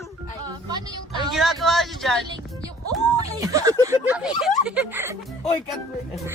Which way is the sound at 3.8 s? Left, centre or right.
Centre.